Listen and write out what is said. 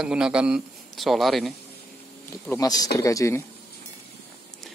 Menggunakan solar ini untuk pelumas gergaji ini.